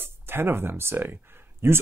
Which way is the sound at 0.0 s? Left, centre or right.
Right.